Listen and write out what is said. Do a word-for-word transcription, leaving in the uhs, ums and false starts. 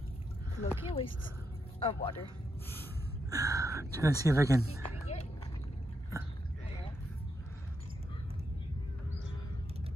Loki a waste of water. Trying to see if I can.